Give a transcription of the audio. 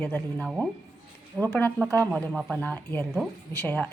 ವಿಡಿಯೋದಲ್ಲಿ ನಾವು ರೂಪಣಾತ್ಮಕ ಮೌಲ್ಯಮಾಪನ 2 ವಿಷಯ.